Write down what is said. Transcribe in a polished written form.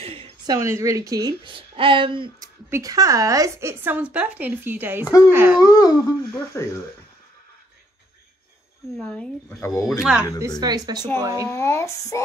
Someone is really keen. Because it's someone's birthday in a few days, isn't it? Whose birthday is it? Mine. How old are you going to be? This very special boy.